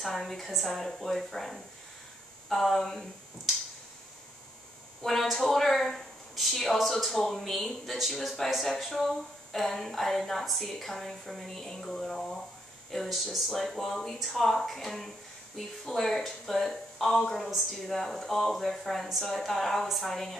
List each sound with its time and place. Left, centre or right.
0.0 s speech: centre
5.0 s speech: centre